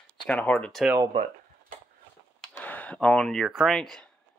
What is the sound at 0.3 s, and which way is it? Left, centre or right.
Speech, centre.